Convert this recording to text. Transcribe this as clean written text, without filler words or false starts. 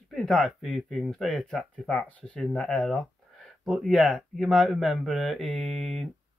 She's been in quite a few things, very attractive actress in that era. But yeah, you might remember her in